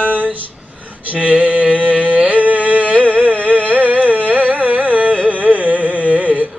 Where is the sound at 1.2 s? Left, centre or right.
Right.